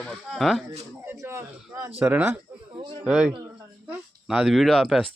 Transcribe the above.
ఆ? సరేనా? ఏయ్, నాది వీడియో ఆపేస్తా.